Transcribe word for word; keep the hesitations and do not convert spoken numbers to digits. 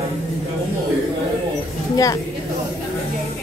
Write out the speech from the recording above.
Yeah.